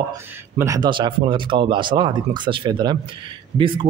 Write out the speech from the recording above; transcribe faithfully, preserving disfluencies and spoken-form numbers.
من حداش عفوا غتلقاوها ب عشرة، غادي تنقصات فيها درهم. بسكوي.